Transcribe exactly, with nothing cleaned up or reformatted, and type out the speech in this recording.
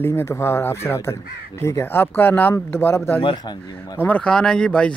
में तो आपसे राब्ता। ठीक है, आपका नाम दोबारा बता दीजिए। उमर खान जी। उमर उमर खान है जी भाई।